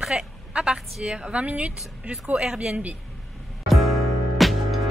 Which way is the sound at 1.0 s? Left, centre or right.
Right.